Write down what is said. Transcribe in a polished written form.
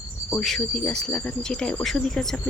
ঔষধি গাছ লাগান, যেটা ঔষধি গাছ আপনি।